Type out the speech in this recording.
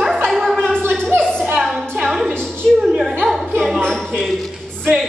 I wore when I was elected Miss Allentown and Miss Junior Elkin. Come on, kid. Sing.